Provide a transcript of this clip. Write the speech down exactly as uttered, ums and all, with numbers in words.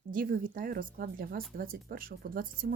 Діви, вітаю! Розклад для вас з двадцять першого по двадцять сьоме.